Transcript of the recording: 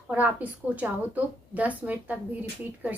और आप इसको चाहो तो 10 मिनट तक भी रिपीट कर।